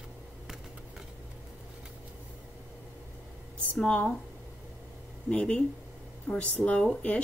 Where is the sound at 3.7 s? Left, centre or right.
Centre.